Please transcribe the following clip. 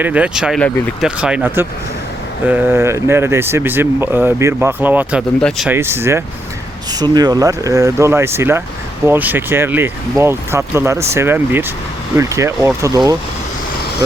De çayla birlikte kaynatıp neredeyse bizim bir baklava tadında çayı size sunuyorlar. Dolayısıyla bol şekerli, bol tatlıları seven bir ülke Orta Doğu.